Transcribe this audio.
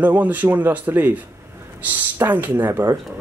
No wonder she wanted us to leave. Stank in there, bro.